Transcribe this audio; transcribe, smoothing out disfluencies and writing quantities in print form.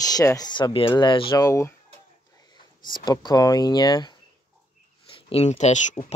Się sobie leżą spokojnie. Im też.